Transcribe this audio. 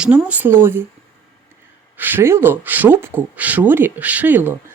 Кожному слові. Шило шубку Шурі шило.